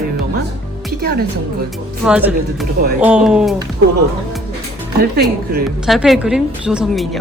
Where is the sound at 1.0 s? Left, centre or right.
Right.